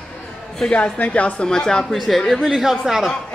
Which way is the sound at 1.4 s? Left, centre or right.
Centre.